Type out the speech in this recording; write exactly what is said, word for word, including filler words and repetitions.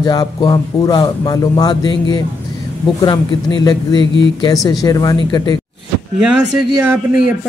आपको हम पूरा मालूमात देंगे, बुकरम कितनी लगेगी, कैसे शेरवानी कटेगी। यहाँ से जी आपने ये।